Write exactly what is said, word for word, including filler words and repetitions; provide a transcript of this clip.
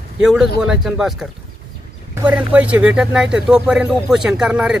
एवढंच बोलायचं आणि बास करतो. तोपर्यंत पैसे भेटत नाही तर तोपर्यंत उपोषण करणार.